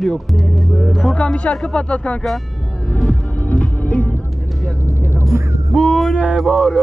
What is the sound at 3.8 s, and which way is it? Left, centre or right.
Music, left.